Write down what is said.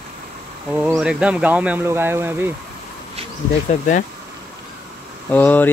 और एकदम गांव में हम लोग आए हुए हैं अभी, देख सकते हैं। और।